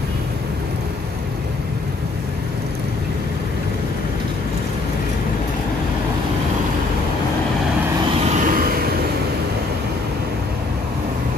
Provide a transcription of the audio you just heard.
(no speech)